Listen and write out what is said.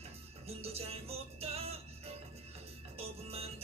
눈도 잘 못 떠. 5분만.